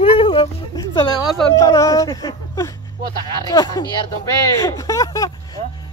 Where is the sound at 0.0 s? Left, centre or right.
Left.